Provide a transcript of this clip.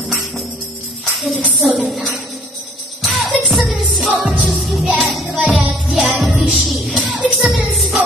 Я так особенно. Так особенно всего французских говорят, я вещи. Так особенно всего.